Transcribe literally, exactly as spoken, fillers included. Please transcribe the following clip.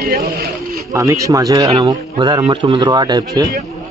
આ મિક્સમાં છે અને વધારે મરચું મિત્રો આ ટાઈપ છે.